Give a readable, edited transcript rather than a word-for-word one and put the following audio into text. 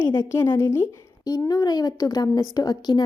ಇದಕ್ಕೆ ನಾನಿಲ್ಲಿ 250 ಗ್ರಾಮ್ನಷ್ಟು ಅಕ್ಕಿನ.